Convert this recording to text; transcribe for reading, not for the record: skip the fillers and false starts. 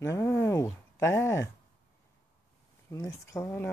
No, there. From this corner.